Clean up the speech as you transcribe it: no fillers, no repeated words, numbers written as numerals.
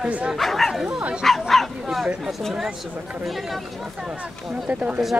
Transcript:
И потом раз и закрыли как раз. Вот это вот из